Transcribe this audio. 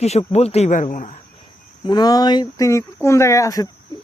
কৃষক বলতেই পারবো না, মনে হয় তিনি কোন জায়গায় আছে।